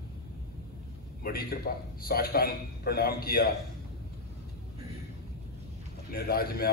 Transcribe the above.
बड़ी कृपा। साष्टांग प्रणाम किया, अपने राज्य में।